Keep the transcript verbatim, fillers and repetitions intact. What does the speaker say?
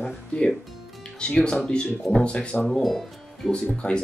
なくて、茂雄さんと一緒に顧問先さんの業績改善。